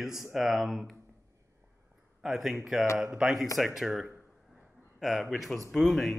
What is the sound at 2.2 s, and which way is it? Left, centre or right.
Speech, centre.